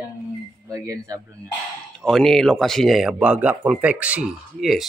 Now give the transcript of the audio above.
Yang bagian sablonnya. Oh, ini lokasinya ya, Bagak Konveksi. Yes.